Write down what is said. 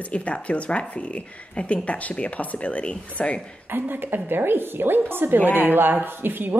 If that feels right for you, I think that should be a possibility. So, and like a very healing possibility. Yeah. Like if you